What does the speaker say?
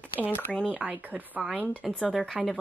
and cranny I could find, and so they're kind of